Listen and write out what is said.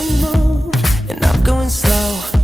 Move, and I'm going slow.